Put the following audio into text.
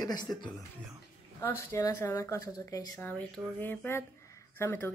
Kérdeztél tőlem, fiam? Azt, hogy a Leszelnek adhatok egy számítógépet.